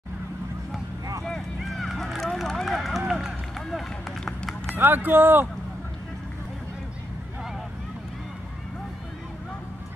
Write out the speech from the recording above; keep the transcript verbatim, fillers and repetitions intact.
Franco!